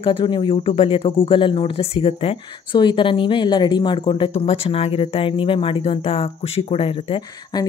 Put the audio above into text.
ಬೇಕಾದರೂ ನೀವು ಯೂಟ್ಯೂಬಲ್ಲಿ ಅಥವಾ ಗೂಗಲಲ್ಲಿ ನೋಡಿದ್ರೆ ಸಿಗುತ್ತೆ. ಸೊ ಈ ಥರ ನೀವೇ ಎಲ್ಲ ರೆಡಿ ಮಾಡಿಕೊಂಡ್ರೆ ತುಂಬ ಚೆನ್ನಾಗಿರುತ್ತೆ ಆ್ಯಂಡ್ ನೀವೇ ಮಾಡಿದ್ದು ಅಂತ ಖುಷಿ ಕೂಡ ಇರುತ್ತೆ. ಆ್ಯಂಡ್.